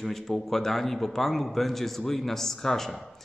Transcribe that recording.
Być poukładani, bo Pan Bóg będzie zły i nas skarze.